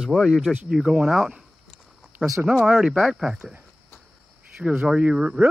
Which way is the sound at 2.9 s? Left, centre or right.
Centre.